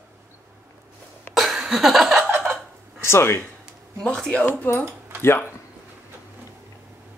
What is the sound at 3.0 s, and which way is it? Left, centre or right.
Speech, left.